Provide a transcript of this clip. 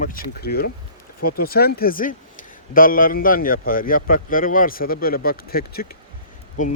İçin kırıyorum. Fotosentezi dallarından yapar. Yaprakları varsa da böyle bak tek tük.